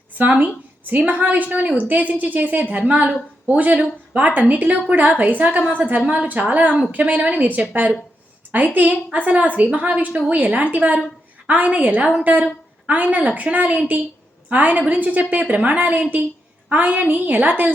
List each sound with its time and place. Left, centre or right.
0.2 s a woman's voice: right